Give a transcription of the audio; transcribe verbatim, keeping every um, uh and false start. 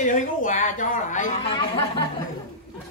Có quà cho lại.